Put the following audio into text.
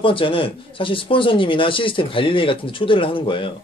번째는 사실 스폰서님이나 시스템 갈릴레이 같은 데 초대를 하는 거예요.